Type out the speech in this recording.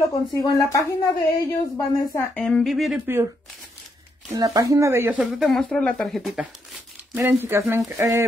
Lo consigo en la página de ellos, Vanessa, en Be Beauty Pure. En la página de ellos, ahorita te muestro la tarjetita. Miren, chicas,